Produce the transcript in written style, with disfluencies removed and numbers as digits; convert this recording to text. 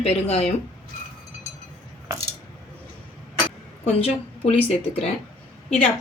பெருங்காயம், கொஞ்சம் புளி சேர்த்துக்கிறேன். இதை.